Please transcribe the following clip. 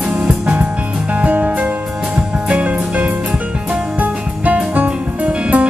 (no speech)